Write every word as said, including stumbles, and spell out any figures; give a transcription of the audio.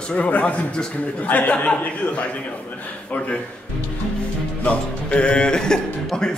Server Martin disconnected. Ej, jeg, jeg, jeg gider faktisk ikke engang med. Okay. Nå. Øh, okay.